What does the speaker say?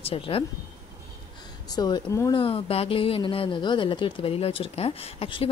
வச்சிடுறேன். ஸோ 3 பேக்லேயும் என்னென்ன இருந்ததோ அது எல்லாத்தையும் எடுத்து வெளியில் வச்சுருக்கேன். ஆக்சுவலி.